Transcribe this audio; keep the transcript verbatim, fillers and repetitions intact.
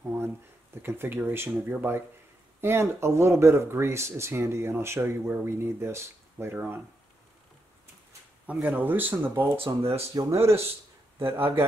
on the configuration of your bike. And a little bit of grease is handy, and I'll show you where we need this later on. I'm gonna loosen the bolts on this. You'll notice that I've got